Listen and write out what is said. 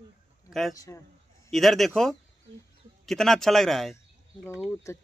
अच्छा। इधर देखो कितना अच्छा लग रहा है। बहुत।